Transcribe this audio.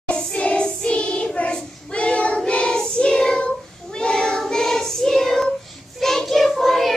Mrs. Sievers, we'll miss you, we'll miss you. Thank you for your